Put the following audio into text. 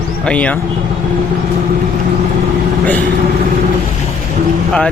અહીંયા. આ.